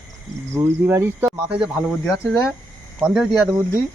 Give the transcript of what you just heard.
বুঝতে পারিস তো? মাথায় যে ভালো বুদ্ধি আছে যে কন থেকে দিয়ে এত বুদ্ধি?